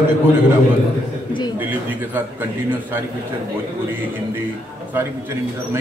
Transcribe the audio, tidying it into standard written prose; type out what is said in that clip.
Choreographer Dilip ji के साथ continuous सारी पिक्चर, भोजपुरी, हिंदी, सारी पिक्चर इनके साथ मैं।